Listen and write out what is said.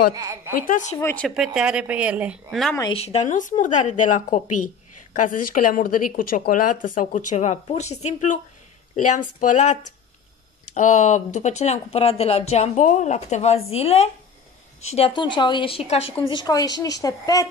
Uitați și voi ce pete are pe ele. N-am mai ieșit, dar nu sunt murdare de la copii, ca să zici că le-am murdărit cu ciocolată sau cu ceva. Pur și simplu le-am spălat după ce le-am cumpărat de la Jumbo la câteva zile și de atunci au ieșit ca și cum zici că au ieșit niște pete.